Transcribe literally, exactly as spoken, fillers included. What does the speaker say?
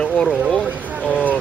오로 어,